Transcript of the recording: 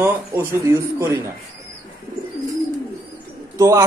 ওষুধ ইউজ করি না। তো।